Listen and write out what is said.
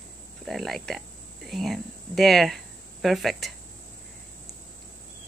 But I like that. And there, perfect.